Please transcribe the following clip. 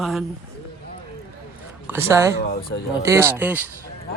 कसं आहे? Taste taste.